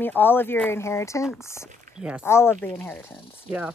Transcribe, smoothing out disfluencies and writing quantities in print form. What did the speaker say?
All of your inheritance. Yes. All of the inheritance. Yeah.